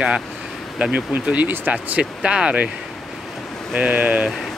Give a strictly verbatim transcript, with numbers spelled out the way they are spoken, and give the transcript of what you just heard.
Dal mio punto di vista accettare eh,